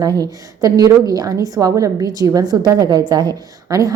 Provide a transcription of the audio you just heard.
नाही, तर निरोगी आणि स्वावलंबी जीवनसुद्धा जगायचं आहे. आणि हा